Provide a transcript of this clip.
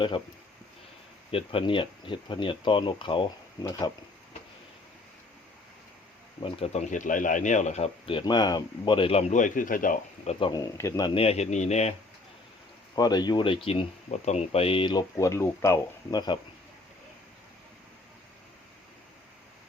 ครับ เฮ็ดพะเนียดเฮ็ดพะเนียดต่อนกเขานะครับ มันก็ต้องเฮ็ดหลายๆแนวแหละครับเกิดมาบ่ได้ร่ำรวยคือเขาเจ้าก็ต้องเฮ็ดนั่นแหน่เฮ็ดนี่แหน่ พอได้อยู่ได้กินบ่ต้องไปรบกวนลูกเต้านะครับ